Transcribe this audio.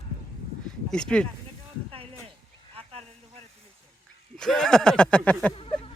Speed.